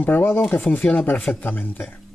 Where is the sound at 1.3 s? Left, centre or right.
Left.